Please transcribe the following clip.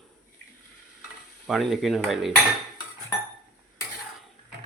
પાણી નાખીને હલાવી લઈશું.